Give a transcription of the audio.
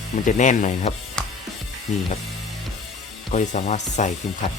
มันจะแน่นหน่อยนะครับ นี่ครับ ก็จะสามารถใส่เข็มขัด